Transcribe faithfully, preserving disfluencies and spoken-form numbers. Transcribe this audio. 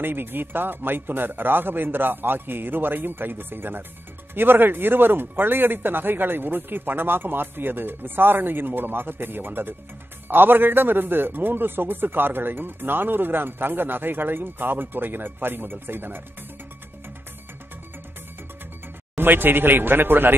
மனைவி கீதா, மைத்துனர் ராகவேந்திரா ஆகிய இருவரையும் கைது செய்தனர். இவர்கள் இருவரும் கொள்ளையடித்த நகைகளை உருக்கி பணமாக மாற்றியது விசாரணையின் மூலமாக தெரிய வந்தது. அவர்களிடமிருந்து மூன்று சொகுசு கார்களையும் நானூறு கிராம் தங்க நகைகளையும் காவல்துறையினர் பறிமுதல் செய்தனர். உண்மை செய்திகளை உடனுக்குடன் அறி.